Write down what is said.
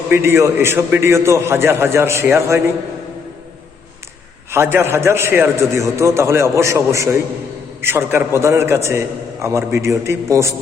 এসব ভিডিও তো হাজার হাজার শেয়ার হয়নি। হাজার হাজার শেয়ার যদি হতো তাহলে অবশ্যই সরকার প্রধানের কাছে আমার ভিডিওটি পৌঁছত।